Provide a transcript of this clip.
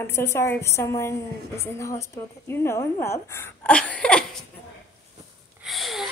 I'm so sorry if someone is in the hospital that you know and love.